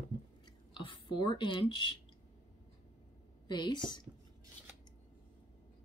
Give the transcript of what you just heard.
A 4-inch base.